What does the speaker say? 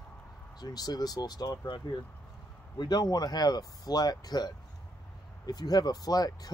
So you can see this little stalk right here. We don't want to have a flat cut. If you have a flat